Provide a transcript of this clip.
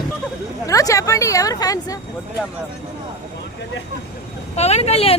Bro చెప్పండి, ఎవరు fans? Pawan Kalyan.